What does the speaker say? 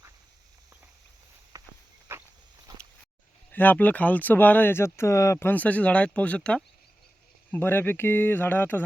हे आपलं खालचं बार आहे, याच्यात फणसाची झाडं आहेत, पाहू शकता. बऱ्यापैकी झाडं आता.